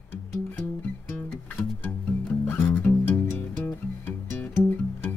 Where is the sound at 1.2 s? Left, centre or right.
Centre.